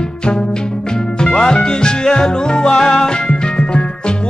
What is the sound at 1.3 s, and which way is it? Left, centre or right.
Music, left.